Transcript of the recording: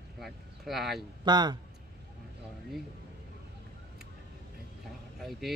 ខ្លាចខ្លាយ បាទ ដល់នេះថាអត់អីទេ។